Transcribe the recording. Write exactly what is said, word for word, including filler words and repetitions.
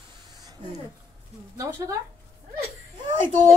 নমস্কার কর। এই তো।